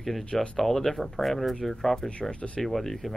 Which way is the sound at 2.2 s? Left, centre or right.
Left.